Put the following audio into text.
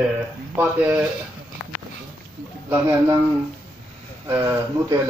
Pate lang hen lang, nute.